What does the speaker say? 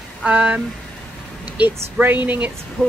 It's raining, it's pouring.